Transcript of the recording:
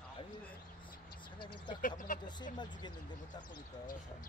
아니 사장님 딱 가면 이제 쇠말 주겠는데 뭐 딱 보니까 사람들.